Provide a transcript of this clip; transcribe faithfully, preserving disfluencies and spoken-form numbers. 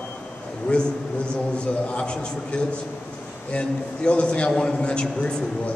with, with those uh, options for kids. And the other thing I wanted to mention briefly was,